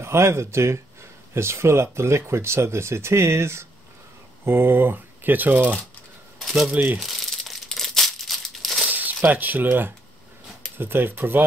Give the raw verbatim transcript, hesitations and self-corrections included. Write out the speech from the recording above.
Either do is fill up the liquid so that it is, or get our lovely spatula that they've provided.